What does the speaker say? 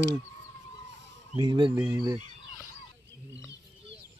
Bilmem.